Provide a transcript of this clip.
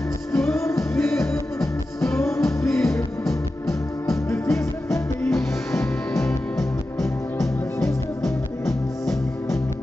Stumfilm, stumfilm. Nu finns det för fisk. Nu finns det för fisk.